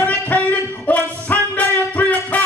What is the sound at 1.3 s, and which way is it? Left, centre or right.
Music, left.